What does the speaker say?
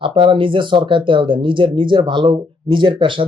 আপনারা নিজের সরকার তেল দেন, নিজের নিজের ভালো, নিজের পেশা।